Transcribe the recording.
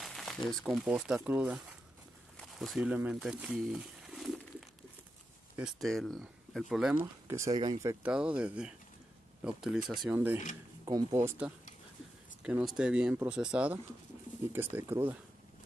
Es composta cruda. Posiblemente aquí esté el problema, que se haya infectado desde la utilización de composta que no esté bien procesada y que esté cruda.